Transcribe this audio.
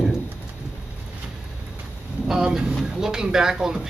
Looking back on the